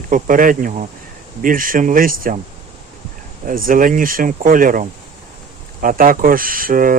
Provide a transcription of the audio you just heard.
Попереднього більшим листям, зеленішим кольором, а також.